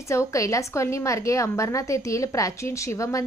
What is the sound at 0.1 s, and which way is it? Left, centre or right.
A woman's voice, left.